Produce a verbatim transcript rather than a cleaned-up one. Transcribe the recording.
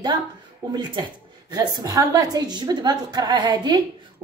ومن التحت. سبحان الله تيتجبد بهاد القرعة هادي.